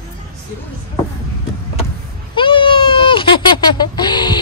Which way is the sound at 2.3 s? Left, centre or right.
Centre.